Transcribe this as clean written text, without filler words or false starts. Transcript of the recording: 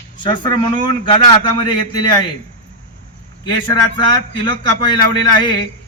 शस्त्र म्हणून गदा हातामध्ये घेतलेली आहे. केशराचा तिलक कापाई लावलेला आहे.